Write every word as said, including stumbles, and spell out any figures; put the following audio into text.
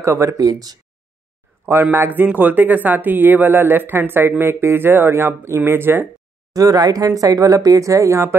Cover page. और magazine खोलते के साथ ही ये वाला left hand side में एक पेज है और यहाँ इमेज है। जो right hand side वाला पेज है यहाँ पर।